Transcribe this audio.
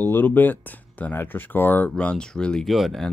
A little bit, the Nitroscar runs really good, and